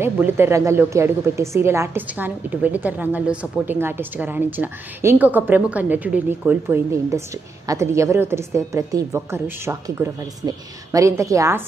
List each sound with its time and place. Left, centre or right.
0.0 s a woman's voice: centre